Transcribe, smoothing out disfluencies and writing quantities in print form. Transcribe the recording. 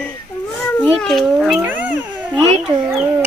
मिठू मिठू।